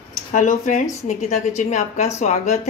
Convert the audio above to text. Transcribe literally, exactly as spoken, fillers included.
Hello friends, Nikita kitchen में आपका स्वागत।